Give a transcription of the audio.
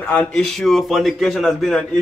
An issue, fornication has been an